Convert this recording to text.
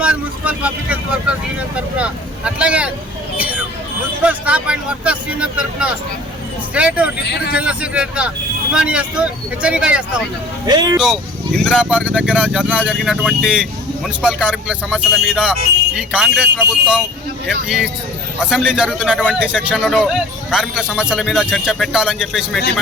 Municipal public health workers union తరఫున, అట్లాగే Municipal Staff and Workers Union తరఫున state deputy general సెక్రటరీగా demand చేస్తూ హెచ్చరిక చేస్తా ఉన్నాం. ఇందిరా పార్క్ దగ్గర ధర్నా జరిగినటువంటి మున్సిపల్ కార్మికుల సమస్యల మీద ఈ కాంగ్రెస్ ప్రభుత్వం ఈ అసెంబ్లీ జరుగుతున్నటువంటి సెక్షన్లలో కార్మికుల సమస్యల మీద చర్చ పెట్టాలని చెప్పేసి మేము డిమాండ్.